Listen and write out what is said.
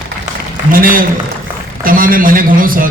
મને તમામે મને ઘણો.